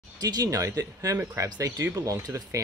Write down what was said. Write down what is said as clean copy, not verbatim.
Did you know that hermit crabs, they do belong to the